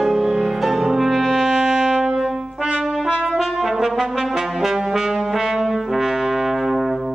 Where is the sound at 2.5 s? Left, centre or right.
Right.